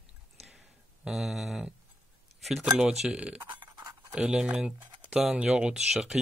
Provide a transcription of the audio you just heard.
Filtrlovchi elementdan yog' o'tishi qiyin.